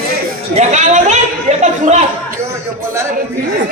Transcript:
एका आवाजात, एका सुरात.